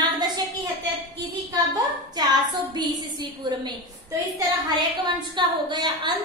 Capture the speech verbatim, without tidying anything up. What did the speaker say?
नागदशक की हत्या की थी कब? चार सौ बीस ईस्वी पूर्व में। तो इस तरह हर्यक वंश का हो गया अंत।